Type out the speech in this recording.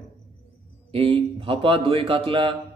এই ভাপা দই কাতলা।